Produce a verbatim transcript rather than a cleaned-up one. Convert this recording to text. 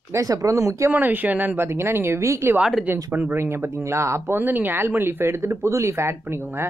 Guys, அப்புறம் வந்து முக்கியமான விஷயம் என்னன்னு பார்த்தீங்கன்னா, நீங்கள் weekly water change பண்ணுறீங்க பார்த்தீங்களா, அப்போ வந்து நீங்கள் ஆல்மண்ட் லீஃபை எடுத்துகிட்டு புது லீஃப் ஆட் பண்ணிக்கோங்க.